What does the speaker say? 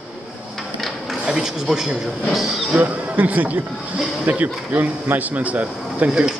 Evičku zbožňuju, že jo? Thank you. Thank you. You're a nice man, sir. Thank you.